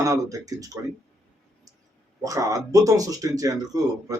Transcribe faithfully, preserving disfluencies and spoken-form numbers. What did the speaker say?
స్థానాలు దక్కించుకొని ఒక అద్భుతం సృష్టించేందుకు.